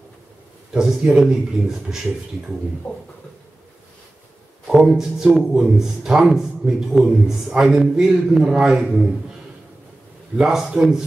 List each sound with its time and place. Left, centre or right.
0.7 s a man's voice: centre
2.9 s speech: left
4.6 s a man's voice: centre
10.4 s speech: centre